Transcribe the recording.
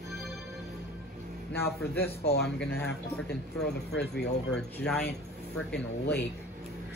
Now for this hole, I'm gonna have to frickin' throw the frisbee over a giant frickin' lake.